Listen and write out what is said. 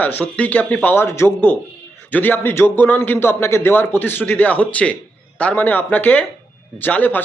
সত্যিই কি আপনি পাওয়ার যোগ্য? যদি আপনি যোগ্য নন কিন্তু আপনাকে দেওয়ার প্রতিশ্রুতি দেওয়া হচ্ছে, তার মানে আপনাকে জালে।